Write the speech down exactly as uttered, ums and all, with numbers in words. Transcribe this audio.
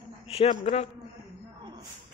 Siap gerak.